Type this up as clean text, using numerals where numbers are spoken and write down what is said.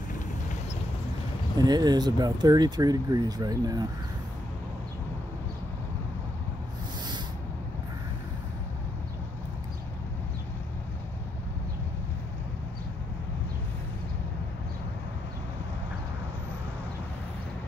And it is about 33 degrees right now.